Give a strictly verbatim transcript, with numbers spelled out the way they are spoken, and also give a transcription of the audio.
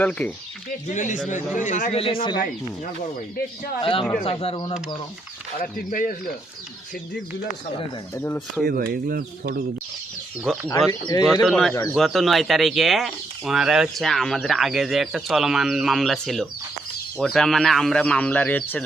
কি? গ- গত- গত নয় গত নয় তারিখে ওনারা হচ্ছে আমাদের আগে যে একটা চলমান মামলা ছিল, ওটা মানে আমরা মামলার হচ্ছে।